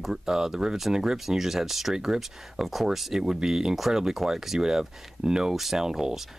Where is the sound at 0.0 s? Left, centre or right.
Centre.